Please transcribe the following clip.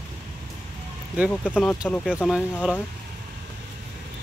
देखो कितना अच्छा लोकेशन है आ रहा है।